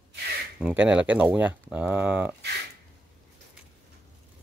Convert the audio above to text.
Cái này là cái nụ nha. Đó.